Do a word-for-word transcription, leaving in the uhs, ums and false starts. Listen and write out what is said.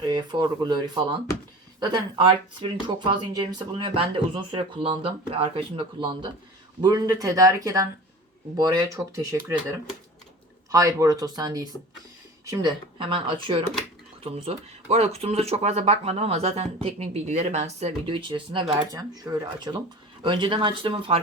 E, For Glory falan. Zaten R X birin çok fazla incelemesi bulunuyor. Ben de uzun süre kullandım ve arkadaşım da kullandı. Bu ürünü de tedarik eden Bora'ya çok teşekkür ederim. Hayır Boruto, sen değilsin. Şimdi hemen açıyorum kutumuzu. Bu arada kutumuza çok fazla bakmadım ama zaten teknik bilgileri ben size video içerisinde vereceğim. Şöyle açalım. Önceden açtığımın fark